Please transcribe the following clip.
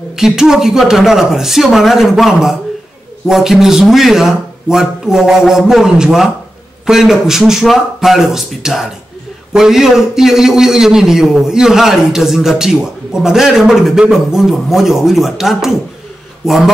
Kituo kikiwa Tandala pale, sio maana yake ni kwamba wakimezuia wagonjwa kwenda kushushwa pale hospitali. Kwa hiyo hiyo hali itazingatiwa kwamba gari ambalo limebeba mgonjwa mmoja, wawili, watatu.